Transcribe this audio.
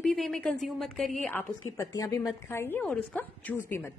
भी वे में कंज्यूम मत करिए, आप उसकी पत्तियां भी मत खाइए और उसका जूस भी मत।